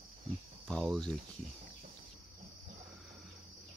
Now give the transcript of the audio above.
Um pause aqui.